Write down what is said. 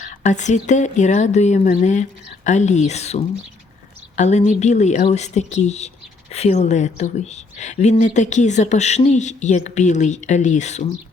А цвіте і радує мене алісум. Але не білий, а ось такий фіолетовий. Він не такий запашний, як білий алісум.